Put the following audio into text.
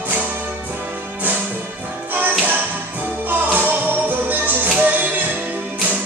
I got all the riches, baby.